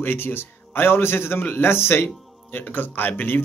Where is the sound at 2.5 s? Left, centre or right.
Left.